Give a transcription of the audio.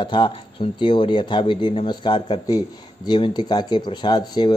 कथा सुनती और यथाविधि नमस्कार करती। जीवंतिका के प्रसाद से।